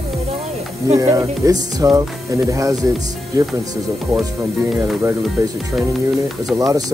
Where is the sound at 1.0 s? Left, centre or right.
Centre.